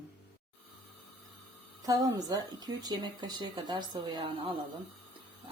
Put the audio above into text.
Tavamıza 2-3 yemek kaşığı kadar sıvı yağını alalım.